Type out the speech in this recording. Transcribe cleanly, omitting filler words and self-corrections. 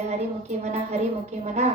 हरिमुखी म्हणा, हरिमुखी म्हणा.